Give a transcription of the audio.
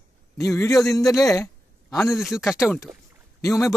ನೀವು ವಿಡಿಯೋದಿಂದಲೇ ಆನಂದಿಸಲು ಕಷ್ಟ ಉಂಟು. ನೀವೊಮ್ಮೆ.